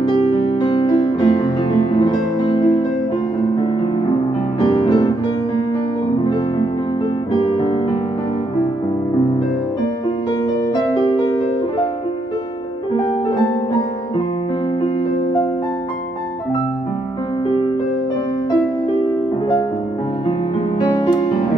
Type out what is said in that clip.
(no speech)